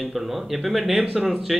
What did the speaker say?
பண்ணணும். எப்பயுமே name server change.